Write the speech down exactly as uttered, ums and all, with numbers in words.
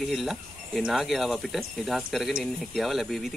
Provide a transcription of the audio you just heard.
ගිහිල්ලා ඒ නාගයාව අපිට නිදහස් කරගෙන එන්න හැකියාව ලැබේවිද.